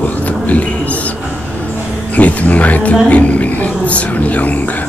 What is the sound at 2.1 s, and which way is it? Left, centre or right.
Speech, left.